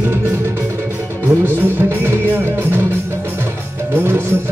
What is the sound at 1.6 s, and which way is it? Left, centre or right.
Music, right.